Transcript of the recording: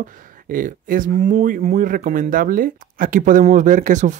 Es muy muy recomendable. Aquí podemos ver que su